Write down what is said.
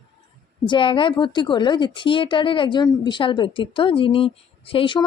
জায়গায় ভর্তি করলো যে থিয়েটারের একজন বিশাল ব্যক্তিত্ব, যিনি সেই সময়।